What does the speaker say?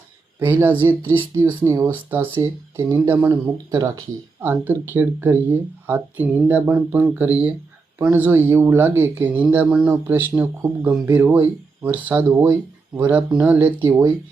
પહેલાં જે 30 દિવસની અવસ્થા છે તે નિંદામણ મુક્ત રાખીએ. આંતરખેડ કરીએ, હાથથી નિંદામણ પણ કરીએ. પણ જો એવું લાગે કે નિંદામણનો પ્રશ્ન ખૂબ ગંભીર હોય, વરસાદ હોય, વરાપ ન લેતી હોય.